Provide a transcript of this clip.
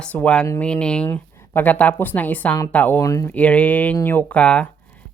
1, meaning pagkatapos ng isang taon, i-renew ka.